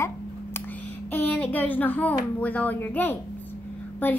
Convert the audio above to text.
And it goes to home with all your games. But